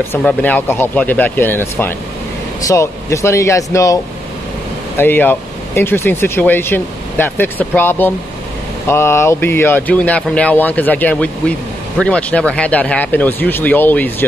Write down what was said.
Some rubbing alcohol, plug it back in, and it's fine. So just letting you guys know, a interesting situation that fixed the problem. I'll be doing that from now on, because again, we pretty much never had that happen. It was usually always just